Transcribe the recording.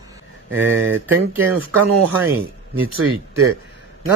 点検不可能範囲について、な